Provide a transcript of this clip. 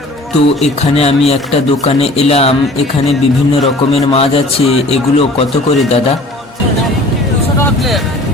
তো এখানে আমি একটা দোকানে এলাম, এখানে বিভিন্ন রকমের মাছ আছে। এগুলো কত করে দাদা? 200 টাকা প্লেট।